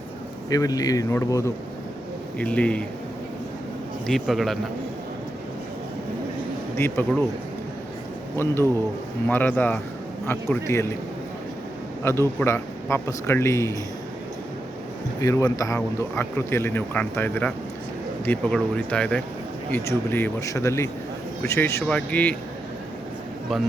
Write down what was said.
ಇಲ್ಲಿ ನೋಡ್ಬೋದು, ಇಲ್ಲಿ ದೀಪಗಳು ಒಂದು ಮರದ ಆಕೃತಿಯಲ್ಲಿ, ಅದು ಕೂಡ ಪಾಪಸ್ ಕಳ್ಳಿ ಇರುವಂತಹ ಒಂದು ಆಕೃತಿಯಲ್ಲಿ ನೀವು ಕಾಣ್ತಾ ಇದ್ದೀರಾ. ದೀಪಗಳು ಉರಿತಾ ಇದೆ. ಈ ಜೂಬಿಲಿ ವರ್ಷದಲ್ಲಿ ವಿಶೇಷವಾಗಿ ಬಂದ.